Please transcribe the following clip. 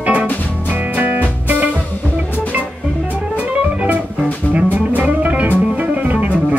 (no speech)